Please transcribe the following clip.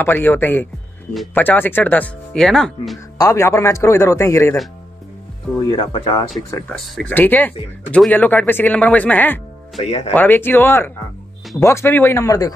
पर ये होते हैं, ये 50 61 10 ये है ना। आप यहाँ पर मैच करो, इधर होते हैं, ये इधर। तो ये रहा 50 61 10। ठीक है, जो येलो कार्ड पे सीरियल नंबर वो इसमें है, सही है। और अब एक चीज और, बॉक्स पे भी वही नंबर देखो।